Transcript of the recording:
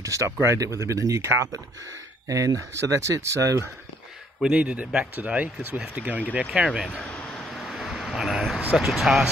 Just upgraded it with a bit of new carpet, and so that's it. So we needed it back today because we have to go and get our caravan. I know, such a task.